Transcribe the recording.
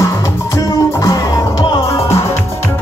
2, and 1.